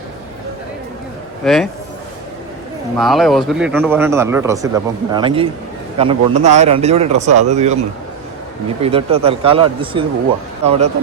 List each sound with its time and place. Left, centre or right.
1.4 s speech: centre
3.0 s a man's voice: centre; by 7.8 s right
8.8 s a man's voice: right